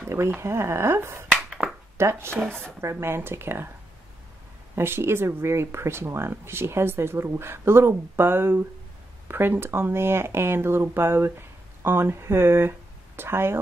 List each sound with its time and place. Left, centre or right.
0.4 s speech: right
4.7 s speech: right